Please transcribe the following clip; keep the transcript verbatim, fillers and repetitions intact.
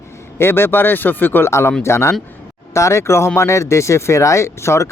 এ ব্যাপারে শফিকুল আলম জানান, তারেক রহমানের দেশে ফেরায় সরকার।